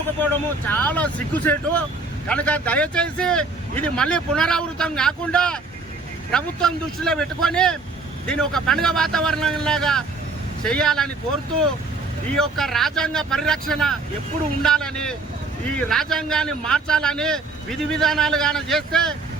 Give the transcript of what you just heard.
పోవడము చాలా సిగ్గుసేటు. కనుక దయచేసి ఇది మళ్ళీ పునరావృతం కాకుండా ప్రభుత్వం దృష్టిలో పెట్టుకొని దీని ఒక పండుగ వాతావరణంలాగా చేయాలని కోరుతూ, ఈ యొక్క రాజ్యాంగ పరిరక్షణ ఎప్పుడు ఉండాలని, ఈ రాజ్యాంగాన్ని మార్చాలని విధి విధానాలుగానే చేస్తే.